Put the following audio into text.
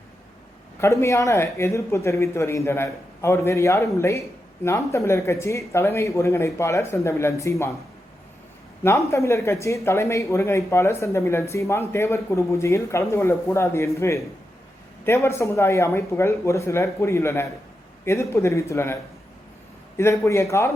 கடுமையான எதிர்ப்பு தெரிவித்து வருகின்றனர். அவர் வேறு யாரும் இல்லை, நாம் தமிழர் கட்சி தலைமை ஒருங்கிணைப்பாளர் செந்தமிழன் சீமான். நாம் தமிழர் கட்சி தலைமை ஒருங்கிணைப்பாளர் செந்தமிழன் சீமான் தேவர் குரு பூஜையில் கலந்து கொள்ளக்கூடாது என்று தேவர் சமுதாய அமைப்புகள் ஒரு சிலர் கூறியுள்ளனர், எதிர்ப்பு தெரிவித்துள்ளனர். இதற்குரிய காரணம்.